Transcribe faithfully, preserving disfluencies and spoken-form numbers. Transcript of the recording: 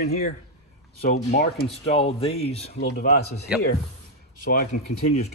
In here. So Mark installed these little devices Yep. here so I can continue.